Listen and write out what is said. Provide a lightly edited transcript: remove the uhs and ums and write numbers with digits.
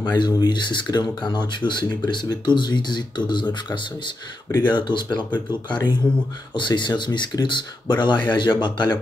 Mais um vídeo, se inscreva no canal, ative o sininho para receber todos os vídeos e todas as notificações. Obrigado a todos pelo apoio e pelo carinho, rumo aos 600 mil inscritos. Bora lá reagir à batalha.